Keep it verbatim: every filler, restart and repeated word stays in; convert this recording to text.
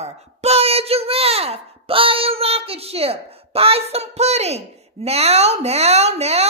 Buy a giraffe. Buy a rocket ship. Buy some pudding. Now, now, now.